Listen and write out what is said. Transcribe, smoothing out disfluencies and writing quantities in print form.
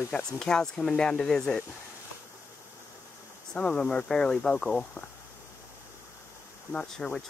We've got some cows coming down to visit. Some of them are fairly vocal. I'm not sure which